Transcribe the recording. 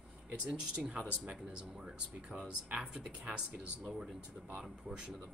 It's interesting how this mechanism works because after the casket is lowered into the bottom portion of the